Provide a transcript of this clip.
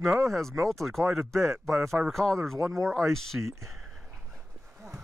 Snow has melted quite a bit, but if I recall, there's one more ice sheet.